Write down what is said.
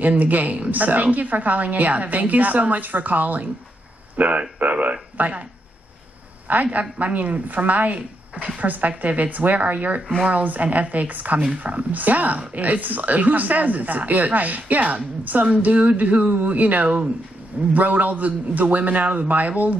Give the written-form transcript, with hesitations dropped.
In the game. But thank you for calling in, Kevin. Yeah, Thank you so much for calling. All right, bye-bye. Bye. I mean, from my perspective, it's where are your morals and ethics coming from? So yeah, it's who says it's right. Yeah, some dude who, you know, wrote all the women out of the Bible.